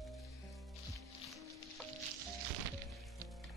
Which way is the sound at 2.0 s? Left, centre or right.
Right.